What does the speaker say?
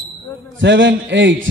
7-8.